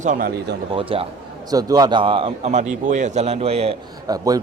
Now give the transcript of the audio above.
ဆောင်တာလေးကျွန်တော်သဘောကျဆိုတော့ သူကဒါ MRT 4ရဲ့ဇာတ်လမ်းတွဲရဲ့ပွဲ။